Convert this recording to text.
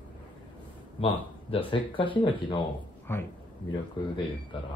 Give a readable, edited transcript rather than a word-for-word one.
まあじゃあ石化ヒノキの魅力で言ったら。